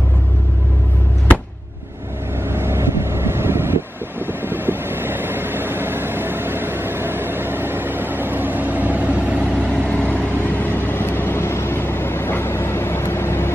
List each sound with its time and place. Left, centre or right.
2.5 s vehicle: right
9.8 s vehicle: left